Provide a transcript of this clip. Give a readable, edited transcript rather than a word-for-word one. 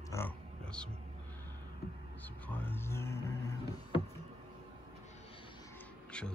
Oh, got some supplies there. Show.